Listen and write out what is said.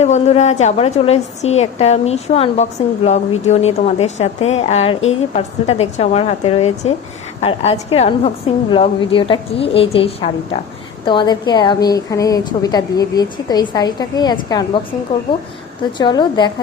বন্ধুরা, আজ আবারও চলে এসেছি একটা মিশো unboxing blog video নিয়ে তোমাদের সাথে। আর এই যে পার্সেলটা দেখছো আমার হাতে রয়েছে, আর আজকের আনবক্সিং ব্লগ ভিডিওটা কি, এই যে এই শাড়িটা তোমাদেরকে আমি এখানে ছবিটা দিয়ে দিয়েছি। তো এই শাড়িটাকেই আজকে আনবক্সিং করব। তো চলো দেখা।